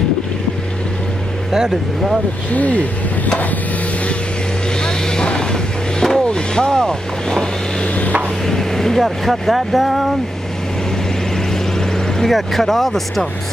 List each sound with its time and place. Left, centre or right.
1.5 s speech: centre
2.5 s speech: left
4.8 s vehicle: centre
6.2 s speech: centre
8.5 s speech: centre
12.2 s speech: centre